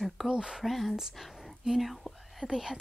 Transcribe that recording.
Their girlfriends, you know, they had.